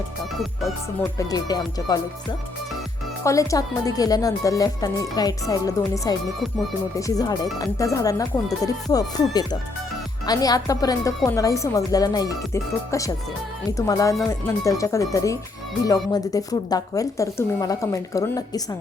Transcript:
शकता, खूपच मोठं गेट आहे आमच्या कॉलेजचं. कॉलेजच्या आतमध्ये गेल्यानंतर लेफ्ट आणि राईट साईडला दोन्ही साईडने खूप मोठी मोठी अशी झाडं आहेत आणि त्या झाडांना कोणतं तरी फ्रूट येतं आणि आत्तापर्यंत कोणालाही समजलेलं नाही की ते फ्रूट कशाचं आहे. मी तुम्हाला नंतरच्या कधीतरी व्लॉगमध्ये ते फ्रूट दाखवेल, तर तुम्ही मला कमेंट करून नक्की सांगा.